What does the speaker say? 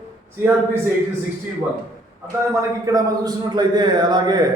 CrPC 1861. అట్లానే మనకి ఇక్కడ మనం చూసినట్లయితే అలాగే.